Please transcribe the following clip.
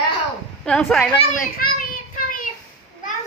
ลองใส่ลองเลย เข้าอีกเข้าอีกลอง